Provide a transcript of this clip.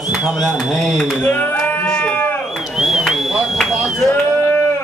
For coming out and hanging. Appreciate it.